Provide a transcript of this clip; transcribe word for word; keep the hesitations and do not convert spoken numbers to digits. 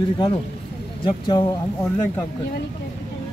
निकालो, जब चाहो हम ऑनलाइन काम करते हैं।